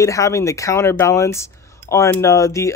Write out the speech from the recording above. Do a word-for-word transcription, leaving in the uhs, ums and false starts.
Having the counterbalance on uh, the